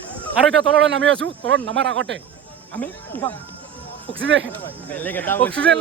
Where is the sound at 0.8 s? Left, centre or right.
Right.